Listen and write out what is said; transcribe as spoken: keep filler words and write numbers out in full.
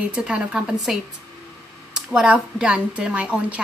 To kind of compensate what I've done to my own channel.